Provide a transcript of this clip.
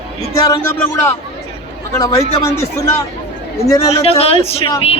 విద్యారంగంలో కూడా అక్కడ వైద్యం అందిస్తున్నా, ఇంజనీర్లు The girls should be.